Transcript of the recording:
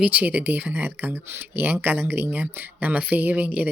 செய்த தேவனாக இருக்காங்க. ஏன் கலங்குறீங்க? நம்ம செய்ய வேண்டியதை.